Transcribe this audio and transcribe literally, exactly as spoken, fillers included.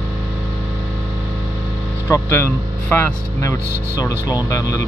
It's dropped down fast, now it's sort of slowing down a little.